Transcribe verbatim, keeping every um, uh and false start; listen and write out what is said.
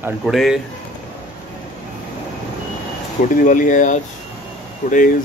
And today छोटी दिवाली है आज। Today is.